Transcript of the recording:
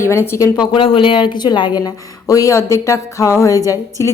মানে চিকেন পকোড়া হলে আর কিছু লাগে না, ওই অর্ধেকটা খাওয়া হয়ে যায়। চিলি।